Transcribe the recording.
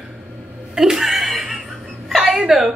How you know?